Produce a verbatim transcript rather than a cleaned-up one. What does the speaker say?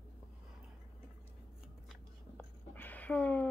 Hmm.